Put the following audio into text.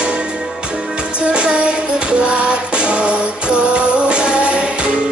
To make the black hole go away.